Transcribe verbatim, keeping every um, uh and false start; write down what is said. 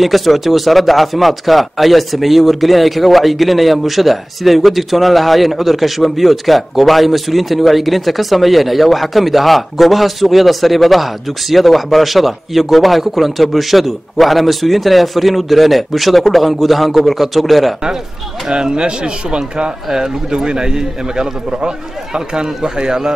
Ka socotay wasaaradda caafimaadka ayaa sameeyey wargelin ay kaga wacyigelinayaan bulshada siday uga digtoonaan lahaayeen cudurka shuban biyoodka. Goobaha ay mas-uuliyiintani wacyigelinta ka sameeyeen ayaa waxaa ka mid ahaa goobaha suuqyada, sariibadaha, dugsiyada waxbarashada iyo goobaha ay ku kulanto bulshadu. Waxaana mas-uuliyiintan ay fariin u direen bulshada ku dhaqan guud ahaan gobolka Togdheer. Meeshii shubanka lagu daweynayey ee magaalada Burco, halkan waxaa yaala.